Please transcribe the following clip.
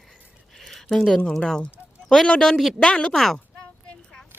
เรื่องเดินของเรา เฮ้ย เราเดินผิดด้านหรือเปล่า เราเป็นสาว